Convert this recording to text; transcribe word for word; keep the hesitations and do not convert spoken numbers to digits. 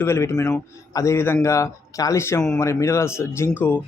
Twelve vitamin, అదేవిధంగా calcium, మరి minerals, zinc.